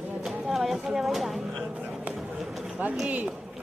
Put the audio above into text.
Ahora vaya a salir a bailar, ¿eh? Paqui.